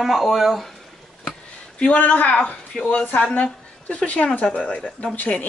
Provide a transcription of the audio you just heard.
My oil. If you want to know how, if your oil is hot enough, just put your hand on top of it like that. Don't put your hand